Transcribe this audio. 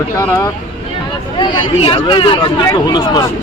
ಸರ್ಕಾರ ಇದು ಯಾವ್ಯಾವುದೋ ರಾಜ್ಯಕ್ಕೆ ಹೋಲಿಸಬಾರದು.